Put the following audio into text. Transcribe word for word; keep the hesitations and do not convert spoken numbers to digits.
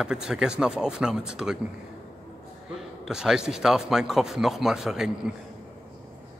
Ich habe jetzt vergessen, auf Aufnahme zu drücken. Das heißt, ich darf meinen Kopf nochmal verrenken.